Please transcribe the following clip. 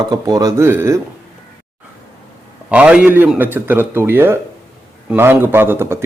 பார்க்க போகிறது ஆயில்யம் நட்சத்திரத்துடைய 4 பாதத்தை பற்றி.